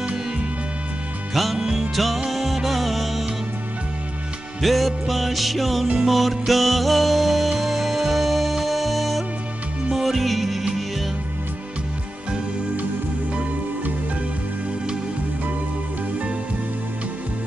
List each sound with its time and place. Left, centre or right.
1.3 s music: centre
1.6 s music: right
2.3 s music: centre
4.6 s music: centre